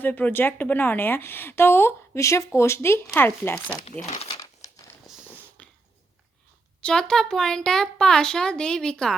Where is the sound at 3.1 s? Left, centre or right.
Left.